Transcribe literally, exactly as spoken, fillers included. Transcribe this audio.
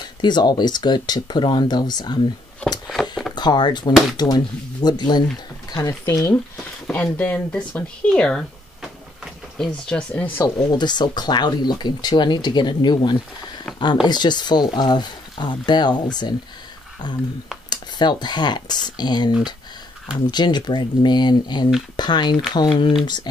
These are always good to put on those um, cards when you're doing woodland kind of theme. And then this one here is just, and it's so old, it's so cloudy looking too. I need to get a new one. Um, it's just full of uh, bells and um, felt hats and um, gingerbread men and pine cones.